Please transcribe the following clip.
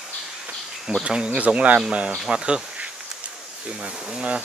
Một trong những giống lan mà hoa thơm nhưng mà cũng.